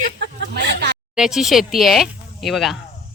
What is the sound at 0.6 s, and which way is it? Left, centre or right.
Speech, right.